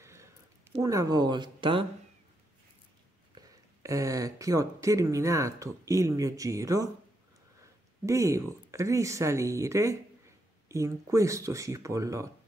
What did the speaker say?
Una volta che ho terminato il mio giro, devo risalire in questo cipollotto.